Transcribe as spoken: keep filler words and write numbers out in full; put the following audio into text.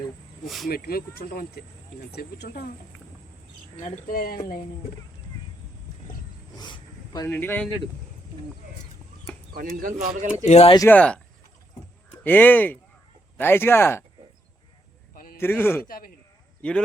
ఉప్పు మెట్టు మీద కూర్చుంటాం అంతే. ఎంతసేపు కూర్చుంటాం? నడుపుతలేదండి లైన్. పన్నెండింటికి అయ్యాడు, పన్నెండు గంటల లోపలికి వెళ్ళి. ఏ రాజేష్గా, ఏ రాజేష్గా, తిరుగు. ఈడు.